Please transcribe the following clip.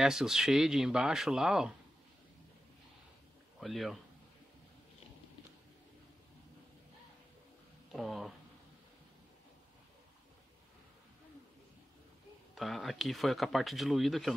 Os shade embaixo lá, ó. Olha, ó. Ó. Tá? Aqui foi com a parte diluída, que eu